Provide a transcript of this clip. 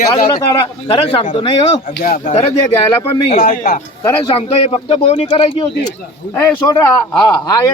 बाजूला काढा. खरंच सांगतो, नाही हो, खरंच हे घ्यायला पण नाही. खरंच सांगतो, हे फक्त बोवणी करायची होती. ए सोड. हा हा हा.